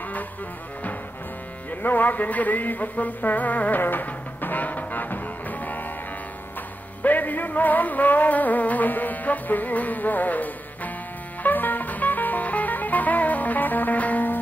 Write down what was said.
You know I can get evil sometimes. Baby, you know I'm known to do something wrong.